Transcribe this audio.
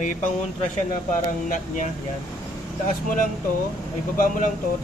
May pangontra siya na parang nut niya. Yan. Taas mo lang to, ay baba mo lang to.